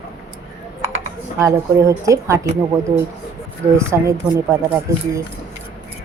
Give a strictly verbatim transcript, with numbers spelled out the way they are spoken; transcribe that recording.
ভালো করে হচ্ছে ফাটিয়ে নেবো দই, দইয়ের সঙ্গে ধনে পাতাটাকে দিয়ে।